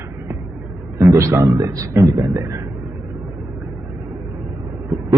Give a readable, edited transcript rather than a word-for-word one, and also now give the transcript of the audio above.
ہندوستان دے وچ، انج کہندے نیں۔